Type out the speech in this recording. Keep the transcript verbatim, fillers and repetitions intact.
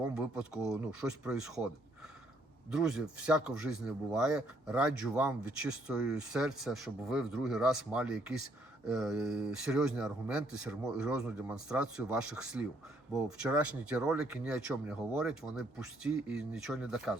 Випадку, ну, щось происходит. Друзі, всяко в житті буває. Раджу вам від чистого серця, щоб ви в другий раз мали якісь е, серйозні аргументи, серйозну демонстрацію ваших слів. Бо вчорашні ті ролики ні о чому не говорять, вони пусті і нічого не доказують.